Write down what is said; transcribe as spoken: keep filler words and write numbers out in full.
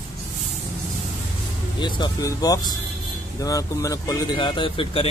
ये इसका fuse box जो मैं आपको मैंने खोल के दिखाया था, ये फिट करेंगे।